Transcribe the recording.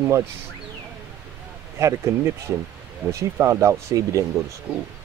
Much had a conniption when she found out Saybie didn't go to school.